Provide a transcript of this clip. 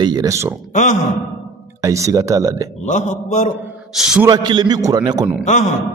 Yɛrɛ sɔrɔ. Ayi, siga t'a la dɛ. Sura kelen bi kuranɛ kɔnɔ.